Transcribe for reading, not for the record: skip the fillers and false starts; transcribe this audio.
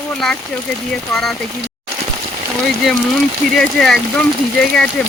লাগছে ওকে দিয়ে করাতে, কিন্তু ওই যে মুন ফিরেছে, একদম ভিজে গেছে।